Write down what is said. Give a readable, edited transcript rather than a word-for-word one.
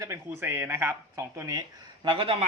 จะเป็นคูเซนะครับสองตัวนี้เราก็จะมา